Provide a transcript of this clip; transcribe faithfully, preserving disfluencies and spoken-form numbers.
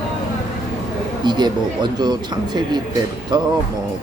이게 뭐 원조 창세기 때부터 뭐.